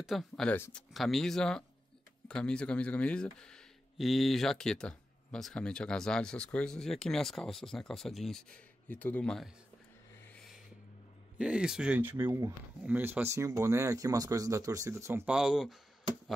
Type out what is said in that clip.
Aliás, camisa, camisa, camisa, camisa e jaqueta. Basicamente, agasalho, essas coisas. E aqui minhas calças, né? Calça jeans e tudo mais. E é isso, gente. O meu espacinho, boné aqui, umas coisas da torcida de São Paulo.